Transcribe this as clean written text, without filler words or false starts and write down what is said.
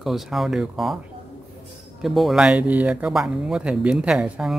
Cầu sau đều có. Cái bộ này thì các bạn cũng có thể biến thể sang.